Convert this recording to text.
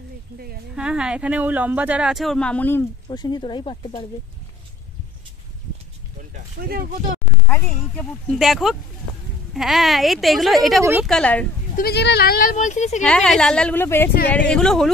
হ্যাঁ হ্যাঁ, এখানে ওই লম্বা যারা আছে ওর মামুনি প্রসেনজিৎ ওরাই পারতে পারবে। দেখো, হ্যাঁ এই তো এগুলো, এটা হলুদ কালার। তুমি যেগুলো লাল লাল বলছিলে সেগুলো। হ্যাঁ হ্যাঁ, লাল লাল গুলো পেরেছি, আর এগুলো হলুদ।